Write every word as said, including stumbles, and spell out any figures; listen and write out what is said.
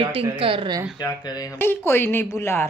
Waiting कर रहे हैं। क्या करें हम? नहीं, कोई नहीं बुला।